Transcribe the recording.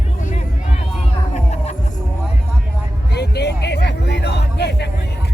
เก๋เก๋สั่งลุยเนาะเก๋สั่งลุย